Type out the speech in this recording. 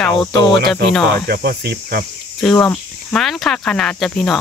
เก้าโตจ้ะพี่น้อง เกือบพอ 10 ครับ ถือว่าหมานคักขนาดจ้ะพี่น้อง